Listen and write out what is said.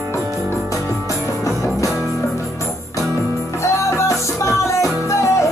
Ever smiling face.